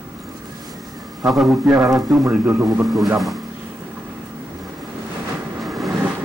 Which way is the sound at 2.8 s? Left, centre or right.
Centre.